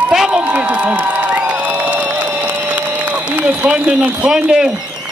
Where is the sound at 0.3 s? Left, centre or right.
Right.